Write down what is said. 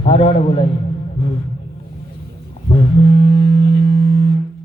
હારું હારું બોલાય.